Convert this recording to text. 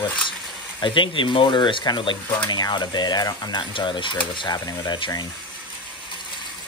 I think the motor is kind of like burning out a bit. I'm not entirely sure what's happening with that train.